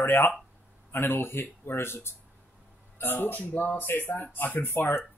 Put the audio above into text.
It out, and it'll hit. Where is it? Scorching Blast, is that? I can fire it.